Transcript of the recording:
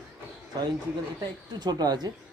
6 ইঞ্চি করে, এটা একটু ছোট আছে।